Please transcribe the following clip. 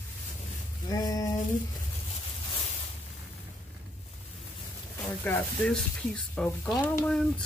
Then I got this piece of garland.